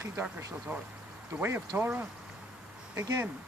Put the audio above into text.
Darka Shel Torah. The way of Torah, again,